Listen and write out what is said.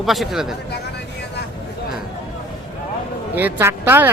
পাশে ঠেলে দেন। হ্যাঁ, এ চারটা।